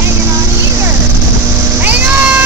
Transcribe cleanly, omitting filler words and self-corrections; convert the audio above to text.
Hanging on either. Hang on!